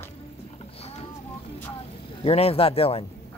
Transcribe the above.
Your name's not Dylan.